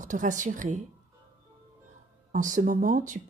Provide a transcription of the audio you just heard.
Pour te rassurer, en ce moment, tu